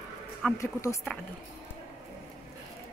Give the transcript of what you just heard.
Am trecut o stradă.